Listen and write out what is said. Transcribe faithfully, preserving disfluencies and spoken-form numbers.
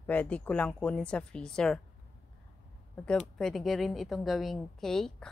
Pwede ko lang kunin sa freezer. Pwede rin itong gawing cake.